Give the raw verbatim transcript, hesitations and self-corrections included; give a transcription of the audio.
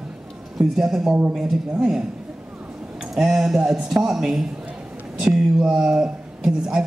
who's definitely more romantic than I am. And uh, it's taught me to, because uh, I've